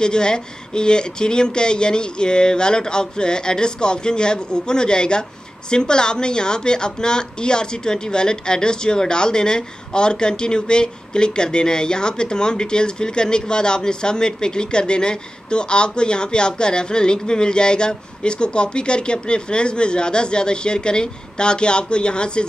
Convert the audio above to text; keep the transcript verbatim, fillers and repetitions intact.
जो है ये इथेरियम का यानी वैलेट एड्रेस का ऑप्शन जो है वो ओपन हो जाएगा। सिंपल आपने यहाँ पे अपना E R C twenty wallet address जो है वो डाल देना है और कंटिन्यू पे क्लिक कर देना है। यहाँ पे तमाम डिटेल्स फिल करने के बाद आपने सबमिट पे क्लिक कर देना है, तो आपको यहाँ पे आपका रेफरल लिंक भी मिल जाएगा। इसको कॉपी करके अपने फ्रेंड्स में ज़्यादा से ज़्यादा शेयर करें ताकि आपको यहाँ से।